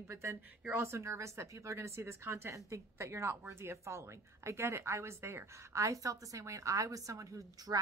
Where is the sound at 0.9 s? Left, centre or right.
Right.